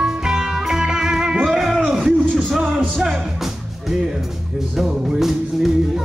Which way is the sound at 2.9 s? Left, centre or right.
Centre.